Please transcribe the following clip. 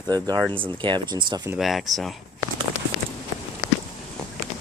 The gardens and the cabbage and stuff in the back, so.